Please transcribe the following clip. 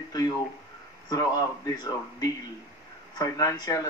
To you throughout this ordeal. Financial.